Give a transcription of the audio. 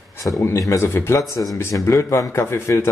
Es hat unten nicht mehr so viel Platz, das ist ein bisschen blöd beim Kaffeefilter.